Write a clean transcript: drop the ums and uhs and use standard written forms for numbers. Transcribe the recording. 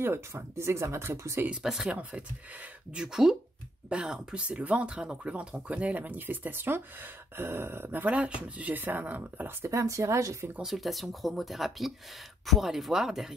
Enfin, des examens très poussés, il se passe rien en fait. Du coup, ben, en plus c'est le ventre, hein, donc le ventre on connaît la manifestation. Ben voilà, j'ai fait alors c'était pas un tirage, j'ai fait une consultation chromothérapie pour aller voir derrière.